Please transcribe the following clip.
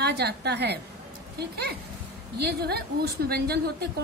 जाता है। ठीक है, ये जो है ऊष्म व्यंजन होते।